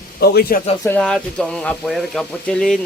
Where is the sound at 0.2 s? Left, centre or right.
Left.